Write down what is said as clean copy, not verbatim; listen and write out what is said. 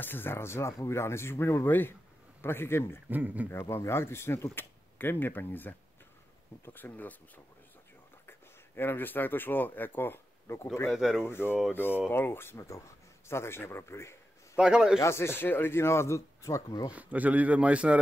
Se zarazila a povídá, nejsi úplně blbej, prachy ke mně. Já vám jak, když jsi to ke mně peníze. No tak jsem mi zase musel odevzdat, jo, tak. Jenom, že se to šlo jako dokupy. Do éteru, do... Spolu jsme to statečně propili. Tak hele, já se ještě lidi na vás docvaknu, jo. Takže lidi, Meissner.